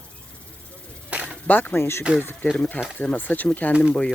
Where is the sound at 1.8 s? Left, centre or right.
Left.